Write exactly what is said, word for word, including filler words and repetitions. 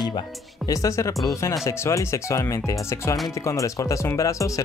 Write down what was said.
Viva. Estas se reproducen asexual y sexualmente. Asexualmente, cuando les cortas un brazo, se